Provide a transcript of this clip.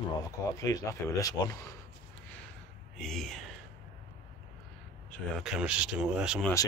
I'm rather quite pleased and happy with this one. Yeah. So we have a camera system up there somewhere.